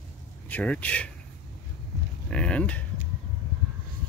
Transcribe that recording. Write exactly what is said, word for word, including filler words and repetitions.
Church and.